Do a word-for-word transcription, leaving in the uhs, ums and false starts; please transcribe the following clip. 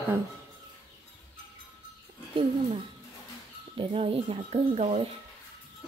Ừ. Chứ mà để rồi nhà cơn rồi.